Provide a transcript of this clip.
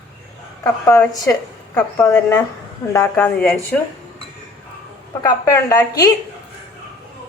കപ്പ വെച്ച് കപ്പ തന്നെ ഉണ്ടാക്കാമെന്ന് വിചാരിച്ചു. അപ്പോൾ കപ്പ ഉണ്ടാക്കി.